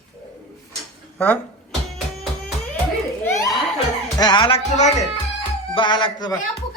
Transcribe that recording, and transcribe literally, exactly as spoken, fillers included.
ಹಾ, ಏ, ಹಾಲಾಗ್ತದ ಬಾ ಅಲ್ಲಿ. ಬಾ, ಹಾಲಾಗ್ತದ ಬಾ.